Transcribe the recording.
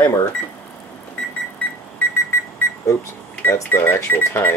Timer. Oops, that's the actual time.